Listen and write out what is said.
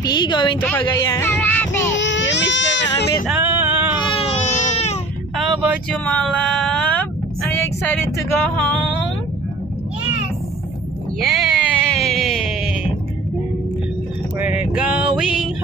Going to Cagayan. You Mr. Rabbit. Oh. How about you, my love? Are you excited to go home? Yes. Yay! We're going.